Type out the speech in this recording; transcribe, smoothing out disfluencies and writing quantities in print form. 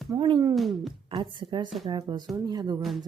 Morning. आज सकाळ सकाळपासून ह्या दोघांचं.